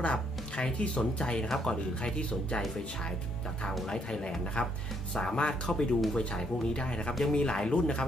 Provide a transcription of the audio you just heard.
หรับใครที่สนใจนะครับ ก่อนอื่นใครที่สนใจไฟฉายจากทาง Olight Thailand นะครับ สามารถเข้าไปดูไฟฉายพวกนี้ได้นะครับ ยังมีหลายรุ่นนะครับ